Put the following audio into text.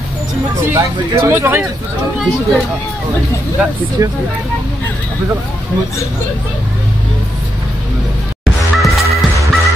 Timothée.